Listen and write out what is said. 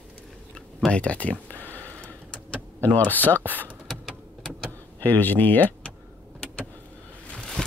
ما هي تعتيم. أنوار السقف هيلوجينية.